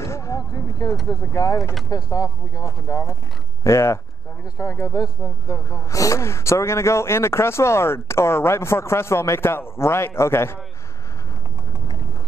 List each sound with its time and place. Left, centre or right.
0.0 s a sound: left
1.0 s speech: left
1.6 s speech: centre
1.9 s speech: left